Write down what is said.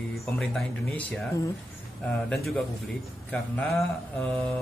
Pemerintah Indonesia dan juga publik karena.